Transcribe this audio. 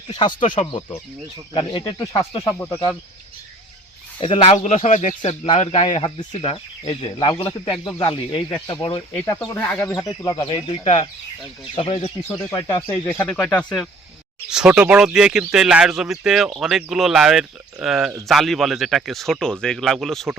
একটু স্বাস্থ্যসম্মত, কারণ এটা একটু স্বাস্থ্যসম্মত। কারণ এই যে লাউগুলো সবাই দেখছেন, লাউয়ের গায়ে হাত দিচ্ছি না, এই যে লাউগুলো কিন্তু একদম জালি। এই যে একটা বড়, এইটা তো মনে হয় আগামী হাটে তোলা যাবে, এই দুইটা। তারপরে এই যে পিছনে কয়টা আছে, এই যে এখানে কয়টা আছে, ছোট বড় দিয়ে কিন্তু এই লাউয়ের জমিতে অনেকগুলো লাউয়ের জালি বলে যেটাকে, ছোট যে লাউগুলো ছোট।